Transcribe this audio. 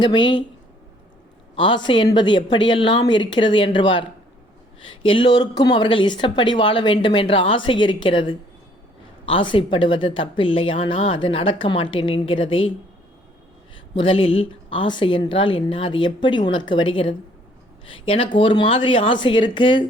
தங்கமே, ஆசை என்பது எப்படியெல்லாம் இருக்கிறது என்றுவார். எல்லோருக்கும் அவர்கள் இஷ்டப்படி வாழ வேண்டும் என்ற ஆசை இருக்கிறது. ஆசைப்படுவது தப்பில்லை, ஆனால் அது நடக்க மாட்டேன் என்கிறதே. முதலில் ஆசை என்றால் என்ன? அது எப்படி உனக்கு வருகிறது? எனக்கு ஒரு மாதிரி ஆசை இருக்கு.